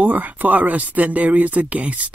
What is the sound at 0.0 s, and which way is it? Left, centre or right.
Speech, right.